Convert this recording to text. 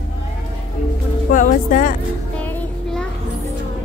What was that? Fairy floss.